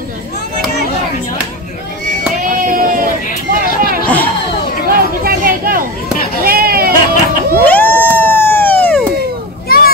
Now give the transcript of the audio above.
Go, go, go. Yay! Woo!